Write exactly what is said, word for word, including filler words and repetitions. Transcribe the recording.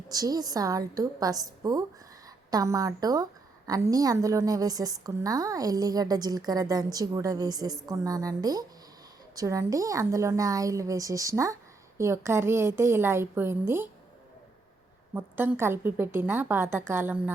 మిర్చి, సాల్ట్, పసుపు, టమాటో అన్నీ అందులోనే వేసేసుకున్న. ఎల్లిగడ్డ, జీలకర్ర దంచి కూడా వేసేసుకున్నానండి. చూడండి, అందులోనే ఆయిల్ వేసేసిన. ఈ కర్రీ అయితే ఇలా అయిపోయింది. మొత్తం కలిపి పెట్టిన పాతకాలం.